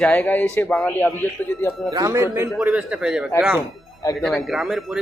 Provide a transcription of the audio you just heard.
জায়গায় এসে বাঙালি আভিজাত্য যদি আপনারা গ্রামের মেন পরিবেশটা পেয়ে যাবে, গ্রাম একদম একদম। গ্রামের।